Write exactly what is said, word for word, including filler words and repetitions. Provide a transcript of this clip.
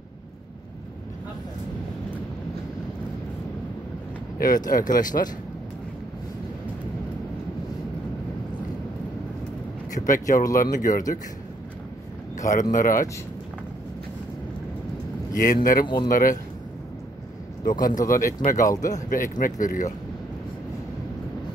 Evet arkadaşlar. Köpek yavrularını gördük. Karınları aç. Yeğenlerim onları lokantadan ekmek aldı ve ekmek veriyor.